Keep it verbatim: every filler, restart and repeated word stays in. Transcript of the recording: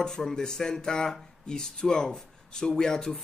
From the center is twelve. So we are to